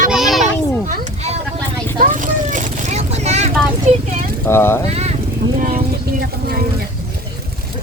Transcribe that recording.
Ah.